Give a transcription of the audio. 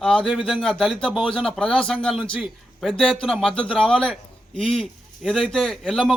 అదేవిధంగా దళిత బహుజన ప్రజా సంఘాల నుంచి పెద్ద ఎత్తున మద్దతు రావాలి. ఈ ఏదైతే ఎల్లమ్మ